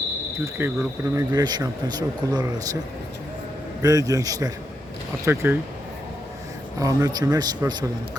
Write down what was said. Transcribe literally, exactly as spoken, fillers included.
Türkiye Grup Romen Güreş Şampiyonası okullar arası B Gençler Ataköy Ahmet Cömert Spor Salonu.